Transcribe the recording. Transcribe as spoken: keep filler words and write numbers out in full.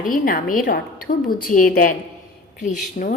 নামের অর্থ বুঝিয়ে দেন। কৃষ্ণ।